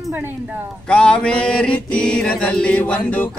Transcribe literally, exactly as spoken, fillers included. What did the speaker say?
ವಿಜೃಂಭಣೆಯಿಂದ. ಕಾವೇರಿ ತೀರದಲ್ಲಿ ಒಂದು.